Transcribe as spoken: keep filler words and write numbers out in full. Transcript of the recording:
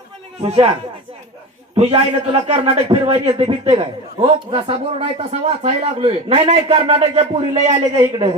सुशांत, तुझ्या आईनं तुला कर्नाटक फिरवायला नेलतं, फिरते काय? हो, जसा बोर्ड आहे तसा वाचायला लागलोय. नाही नाही, कर्नाटकच्या पुरीला आले त्या इकडे.